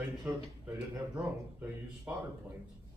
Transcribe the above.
They didn't have drones, they used spotter planes.